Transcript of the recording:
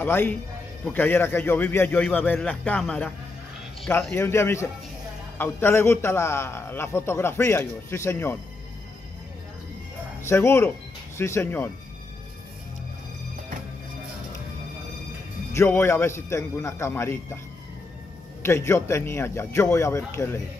Ahí, porque ahí era que yo vivía, yo iba a ver las cámaras. Y un día me dice, ¿a usted le gusta la fotografía? Yo, sí, señor. ¿Seguro? Sí, señor. Yo voy a ver si tengo una camarita que yo tenía ya. Yo voy a ver qué le.